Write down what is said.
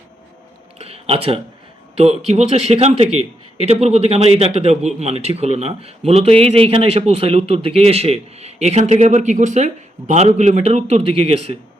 আচ্ছা, তো কি বলছে সেখান থেকে, এটা পূর্ব দিকে, আমার এই দাগটা দেওয়া মানে ঠিক হলো না। মূলত এই যে এইখানে এসে পৌঁছাইলো উত্তর দিকে এসে, এখান থেকে আবার কি করছে, 12 কিলোমিটার উত্তর দিকে গেছে।